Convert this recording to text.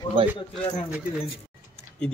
Bye.